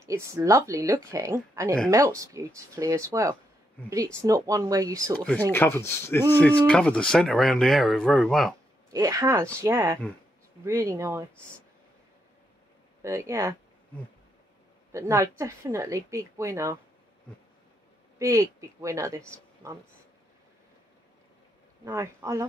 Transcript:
It's lovely looking and it melts beautifully as well. But it's not one where you sort of think... It's covered the scent around the area very well. It has, yeah. It's really nice. But yeah. But no, definitely big winner. Big, big winner this month. No, I love